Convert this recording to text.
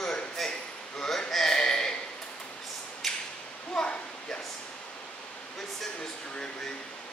Good. Hey. Good. Hey. What? Yes. Good sit, Mr. Wrigley.